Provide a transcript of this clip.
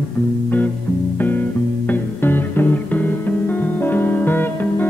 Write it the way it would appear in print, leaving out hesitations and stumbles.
(no speech)